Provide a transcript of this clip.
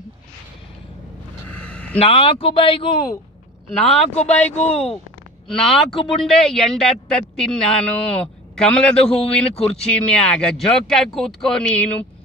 ನಾಲ್ಕು ಬೈಗು ನಾಲ್ಕು ಬೈಗು ನಾಲ್ಕು ಬುಂಡೆ ಎಂಡತ್ತ ತಿನ್ನಾನು, ಕಮಲದ ಹೂವಿನ ಕುರ್ಚಿ ಮ್ಯಾಗ ಜೋಕ ಕೂತ್ಕೋ ನೀನು.